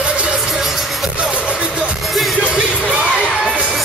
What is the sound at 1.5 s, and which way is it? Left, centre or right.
Music, centre.